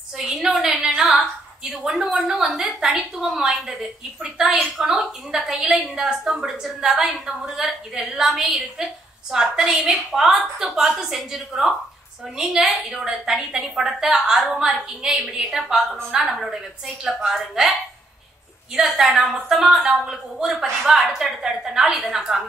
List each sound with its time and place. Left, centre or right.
0.3 s a woman's voice: centre
18.8 s a woman's voice: centre